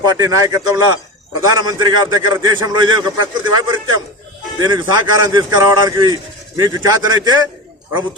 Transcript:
Party నాయకత్వంలో ప్రధానమంత్రి గారి దగ్గర దేశంలో ఇదే ఒక ప్రకృతి వైపరీత్యం, దీనికి సహకారం తీసుకురావడానికి మీకు చేతనైతే ప్రభుత్వం.